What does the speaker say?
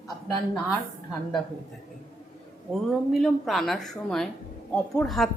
আপনার নার্ভ ঠান্ডা হয়ে থাকে। অনুলোম বিলোম প্রাণার সময় অপর হাত।